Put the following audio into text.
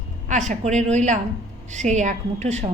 আশা করে রইলাম সেই এক মুঠো।